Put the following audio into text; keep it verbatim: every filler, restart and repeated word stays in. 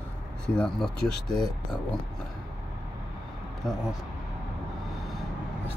See that nut just there, that one, that one. That's